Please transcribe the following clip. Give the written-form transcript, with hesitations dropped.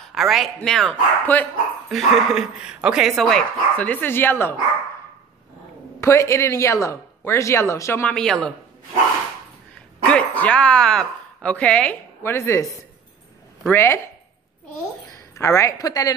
All right, now put, okay, so wait. So this is yellow. Put it in yellow. Where's yellow? Show mommy yellow. Good job. Okay, what is this? Red? All right, put that in.